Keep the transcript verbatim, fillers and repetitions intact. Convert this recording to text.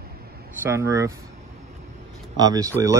Sunroof, obviously.